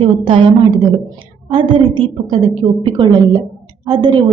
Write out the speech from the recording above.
ಒತ್ತಾಯ ಮಾಡಿದಳು. ಆದರೆ ದೀಪಕ್ ಅದಕ್ಕೆ ಒಪ್ಪಿಕೊಳ್ಳಲಿಲ್ಲ. ಆದರೆ.